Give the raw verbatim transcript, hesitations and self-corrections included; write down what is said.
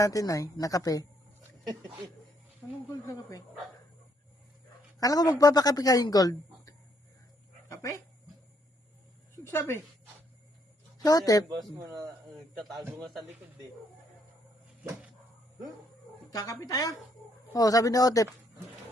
Natin ay, na kape. Anong gold na kape? Kala ko magpapakape kayo yung gold. Kape? Sino sabi? Si Otep. Yung boss mo na nagtatago nga sa likod eh. Magkakape tayo? Oh, sabi ni Otep.